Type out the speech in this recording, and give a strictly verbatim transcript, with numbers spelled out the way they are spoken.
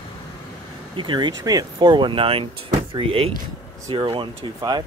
You can reach me at four one nine, two three eight, zero one two five.